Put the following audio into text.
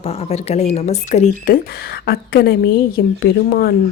அவர்களை நமஸ்கரித்து அக்கணமே எம் பெருமான்.